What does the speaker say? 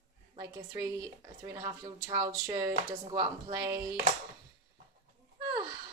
Like a 3 or 3.5-year-old child should, doesn't go out and play.